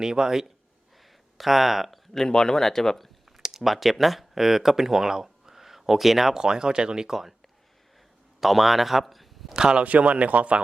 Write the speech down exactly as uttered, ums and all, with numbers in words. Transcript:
นี้ว่าเฮ้ย ถ้าเล่นบอลแล้วมันอาจจะแบบ บาดเจ็บนะเออก็เป็นห่วงเรา โอเคนะครับ ขอให้เข้าใจตรงนี้ก่อน ต่อมานะครับ ถ้าเราเชื่อมั่นในความฝัน